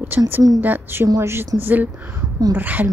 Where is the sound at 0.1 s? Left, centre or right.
Right.